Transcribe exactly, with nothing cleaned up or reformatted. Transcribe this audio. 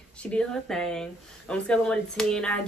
She did her thing. On a scale of one to ten, I